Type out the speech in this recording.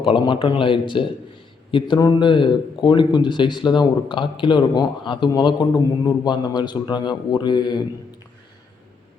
பல மாற்றங்கள் ஆயிடுச்சு. இத்துணூண்டு கோழி குஞ்சு சைஸில் தான் ஒரு 1/4 கிலோ இருக்கும். அது முதற்கொண்டு 300 ரூபா அந்த மாதிரி சொல்கிறாங்க. ஒரு.